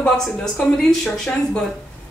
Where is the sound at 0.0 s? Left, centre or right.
Centre.